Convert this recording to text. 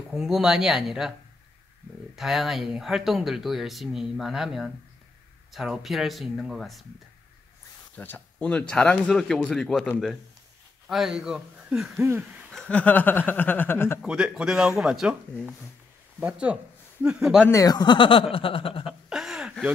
공부만이 아니라 다양한 활동들도 열심히만 하면 잘 어필할 수 있는 것 같습니다. 자, 오늘 자랑스럽게 옷을 입고 왔던데. 아, 이거. 고대 나온 거 맞죠? 네. 맞죠? 맞네요.